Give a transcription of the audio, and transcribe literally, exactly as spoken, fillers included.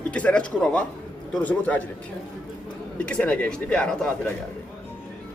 İki sene Çukurova, turizm otelcilik. İki sene geçti, bir ara tatile geldi.